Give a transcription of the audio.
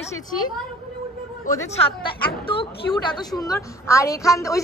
এসেছি, ওদের ছাদটা এত কিউট, এত সুন্দর। আর এখান ওই।